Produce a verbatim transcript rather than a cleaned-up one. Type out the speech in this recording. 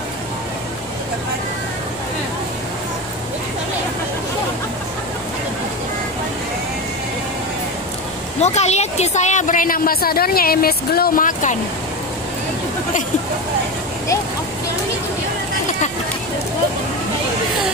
Mau kalian lihat ke saya brand ambasadornya M S Glow makan.